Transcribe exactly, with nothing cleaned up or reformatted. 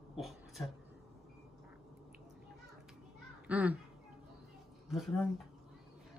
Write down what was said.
Oh, what's that? Mm. Look around.